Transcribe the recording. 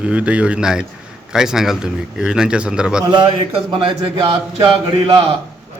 विविध योजना आहेत, काय सांगाल तुम्ही योजनांच्या संदर्भात? मला एकच म्हणायचं आहे की आजच्या घडीला.